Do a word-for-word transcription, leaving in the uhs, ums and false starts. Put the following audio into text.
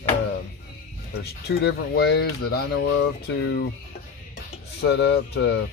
Uh, there's two different ways that I know of to set up to.